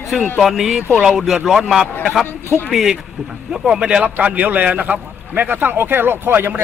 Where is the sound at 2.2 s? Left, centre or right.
Left.